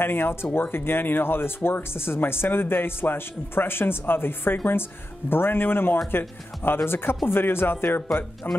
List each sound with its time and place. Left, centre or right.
0.0 s speech: left